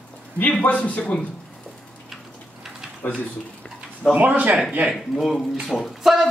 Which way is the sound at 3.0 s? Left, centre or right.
Left.